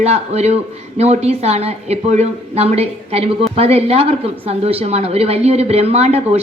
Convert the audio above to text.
ഒരു നോട്ടീസാണ് എപ്പോഴും നമ്മുടെ കരിമ്പുക്കോട്. അപ്പം അതെല്ലാവർക്കും സന്തോഷമാണ്. ഒരു വലിയൊരു ബ്രഹ്മാണ്ഡ.